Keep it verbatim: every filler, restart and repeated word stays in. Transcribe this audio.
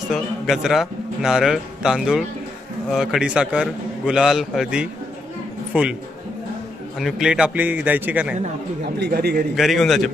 गजरा, नारळ, तांदूळ, अ, खडीसाखर, गुलाल, हळदी, फुल. आणि प्लेट आपली द्यायची का नाही? आपली घरी घरी. घरी घेऊन जायची.